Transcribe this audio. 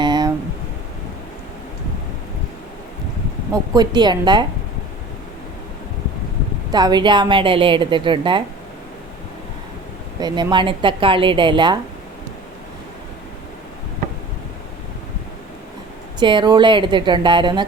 മുക്കുറ്റിയുണ്ട്, തവിഴാമയുടെ ഇല എടുത്തിട്ടുണ്ട്, പിന്നെ മണിത്തക്കാളിയുടെ ഇല, ചെറുള എടുത്തിട്ടുണ്ടായിരുന്നു.